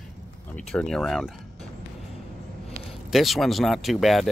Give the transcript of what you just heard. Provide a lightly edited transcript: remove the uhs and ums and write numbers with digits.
Let me turn you around. This one's not too bad.